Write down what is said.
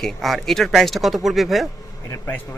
আর এটার প্রাইসটা কত পড়বে ভাইয়া? এটার প্রাইস পড়বে।